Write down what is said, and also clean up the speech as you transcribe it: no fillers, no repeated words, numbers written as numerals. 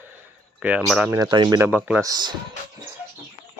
Kaya marami na tayong binabaklas.